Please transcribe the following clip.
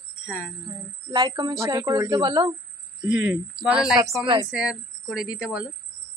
হ্যাঁ। Like comment share করে দিতে বলো। বলো, like comment share করে দিতে বলো।